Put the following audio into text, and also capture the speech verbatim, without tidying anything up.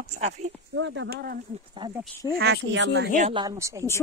صافي. ودابا راه نقطع داك الشيء. هاك يلا يلا المشاهدين.